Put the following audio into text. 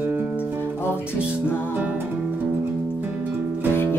Av tystnad.